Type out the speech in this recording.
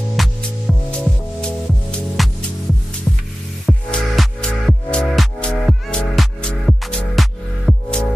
(no speech)